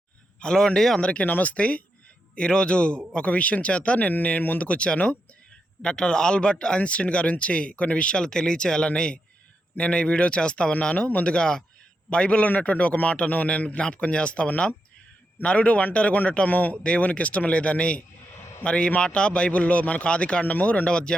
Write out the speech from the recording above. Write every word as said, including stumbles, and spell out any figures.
Hello అండి, అందరికీ నమస్తే. ఈరోజు ఒక విషయం చేత నేను నేను ముందుకు వచ్చాను. డాక్టర్ ఆల్బర్ట్ ఐన్స్టీన్ గారి నుంచి కొన్ని విషయాలు తెలియచేయాలని నేను ఈ వీడియో చేస్తా ఉన్నాను. ముందుగా బైబిల్లో ఉన్నటువంటి ఒక మాటను నేను జ్ఞాపకం చేస్తా ఉన్నా. నరుడు ఒంటరిగా ఉండటము దేవునికి ఇష్టం లేదని. మరి ఈ మాట బైబిల్లో మనకు ఆదికాండము రెండవ అధ్యాయం.